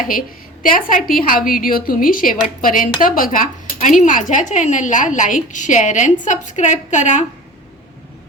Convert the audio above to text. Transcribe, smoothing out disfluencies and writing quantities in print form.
आहे. त्यासाठी हा व्हिडिओ तुम्ही शेवटपर्यंत बघा आणि माझ्या चॅनलला like, share and subscribe करा.